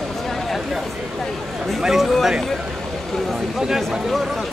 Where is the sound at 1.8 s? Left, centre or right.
Centre.